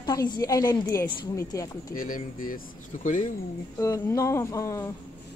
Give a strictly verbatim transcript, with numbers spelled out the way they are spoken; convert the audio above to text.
Parisien, L M D S, vous mettez à côté. L M D S. Tout collé ou? euh, Non, en...